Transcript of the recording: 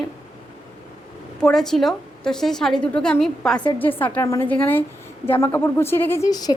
পড়েছিল। তো সেই শাড়ি দুটোকে আমি পাশের যে শাটার, মানে যেখানে জামা কাপড় গুছিয়ে রেখেছি।